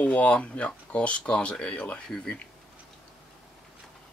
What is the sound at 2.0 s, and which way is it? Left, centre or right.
Speech, centre.